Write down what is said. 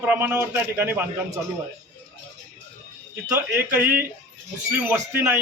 प्रमाणावर त्या ठिकाणी बांधकाम चालू आहे. तिथं एकही मुस्लिम वस्ती नाही.